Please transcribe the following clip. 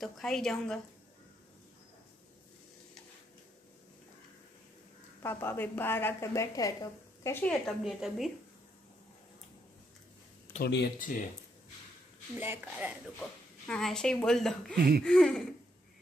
तो खा ही जाऊंगा। पापा अभी बाहर आके बैठे हैं, तो कैसी है तबीयत अभी? थोड़ी अच्छी है। ब्लैक आ रहा है, रुको। हाँ ऐसे ही बोल दो।